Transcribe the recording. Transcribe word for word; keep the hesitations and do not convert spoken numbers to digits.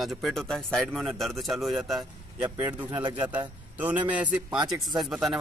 जो पेट होता है साइड में उन्हें दर्द चालू हो जाता है या पेट दुखने लग जाता है, तो उन्हें मैं ऐसी पांच एक्सरसाइज बताने।